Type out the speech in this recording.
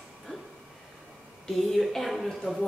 Det är ju en av våra